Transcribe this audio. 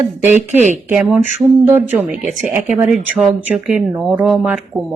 দেখে কেমন সুন্দর জমে গেছে, একেবারে ঝকঝকে নরম আর কোমল।